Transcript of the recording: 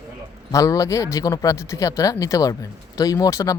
ভালো লাগে যে কোনো প্রান্ত থেকে আপনারা নিতে পারবেন। তো imo WhatsApp number.